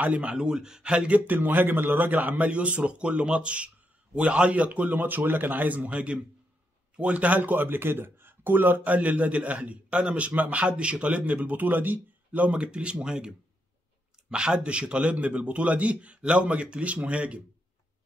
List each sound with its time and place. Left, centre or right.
0.0 s speech: right
14.3 s speech: centre